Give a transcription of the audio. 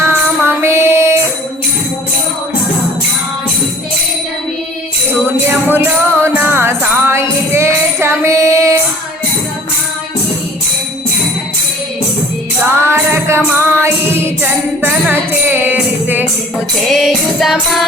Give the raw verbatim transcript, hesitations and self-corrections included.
నామమే. శూన్యములో నా సాయి తేజమే. ద్వారకమాయి చందన చేరితే చేయుదమా.